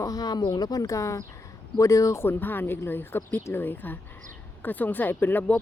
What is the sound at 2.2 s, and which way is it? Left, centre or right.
Speech, left.